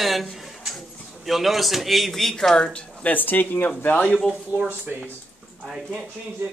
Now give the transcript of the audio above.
Then you'll notice an AV cart that's taking up valuable floor space. I can't change the